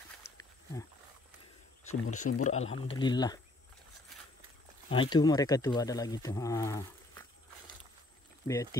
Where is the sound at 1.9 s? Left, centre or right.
Left.